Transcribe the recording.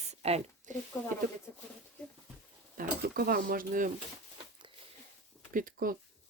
Рукава робляться короткі. Так, рукава можна.